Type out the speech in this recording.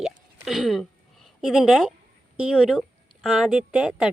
ഇതിന്റെ ഈ ഒരു ആദ്യത്തെ